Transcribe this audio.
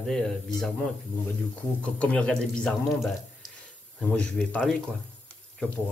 Bizarrement, et puis bon, bah, du coup, comme il regardait bizarrement, bah, moi je lui ai parlé, quoi. Tu vois, pour.